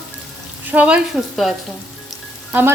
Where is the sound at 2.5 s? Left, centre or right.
Right.